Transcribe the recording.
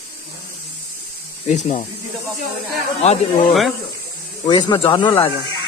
यसमा। हजुर, हो, यसमा झर्नु लाग्यो।